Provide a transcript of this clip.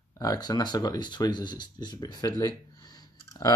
Because unless I've got these tweezers, it's a bit fiddly.